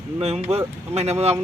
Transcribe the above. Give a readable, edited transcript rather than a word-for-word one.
November महिन्यामध्ये आपण.